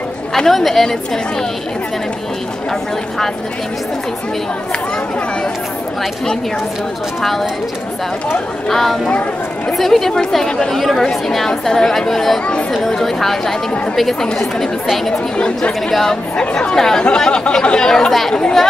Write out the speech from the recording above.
I know in the end it's gonna be a really positive thing. It's just gonna take some getting used to, because when I came here it was Village Early College, and so it's gonna be different saying I go to university now instead of I go to Village Early College. And I think the biggest thing is just gonna be saying it to people. People are gonna go, you know, where's that? And you go,